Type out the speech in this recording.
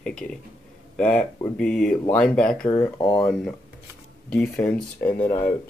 Hey, kitty. That would be linebacker on defense, and then I